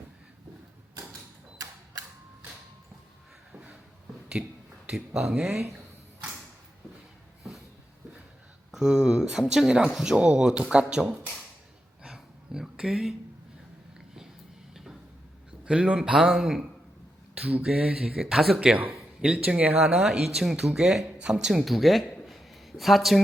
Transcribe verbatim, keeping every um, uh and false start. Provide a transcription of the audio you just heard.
뒷, 뒷방에 그 삼 층이랑 구조 똑같죠? 이렇게 글론 방 두 개, 세 개, 다섯 개요. 일 층에 하나, 이 층 두 개, 삼 층 두 개, 사 층.